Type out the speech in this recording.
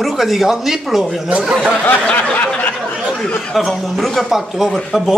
Broeke die gaat niet plooien, hoor. En Van den Broeke pakt over.